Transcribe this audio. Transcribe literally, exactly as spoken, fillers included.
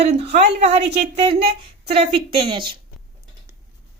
Hal ve hareketlerine trafik denir.